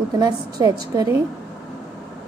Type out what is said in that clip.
उतना स्ट्रेच करें।